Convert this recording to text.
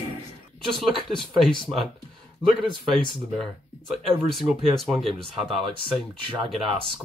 Just look at his face, man. Look at his face in the mirror. It's like every single PS1 game just had that like same jagged ass.